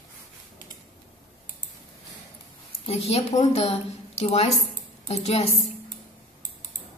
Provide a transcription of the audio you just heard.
And here put the device address.